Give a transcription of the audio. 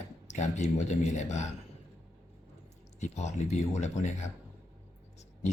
การพิมพ์ว่าจะมีอะไรบ้าง Report Review อะไรพวกนี้ครับ